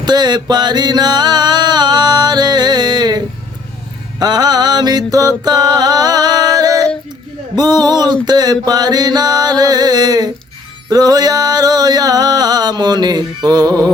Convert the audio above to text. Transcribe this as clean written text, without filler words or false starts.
পারি না রে, আমি তো তারে ভুলতে পারি না রে, রোয়া রোয়া মনে।